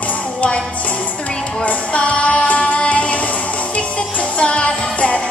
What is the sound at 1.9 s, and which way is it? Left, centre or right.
Music, left.